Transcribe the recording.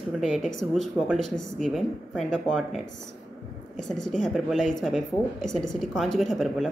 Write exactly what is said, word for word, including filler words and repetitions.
Equal to eight x whose focal distance is given. Find the coordinates. Eccentricity hyperbola is five by four, eccentricity conjugate hyperbola.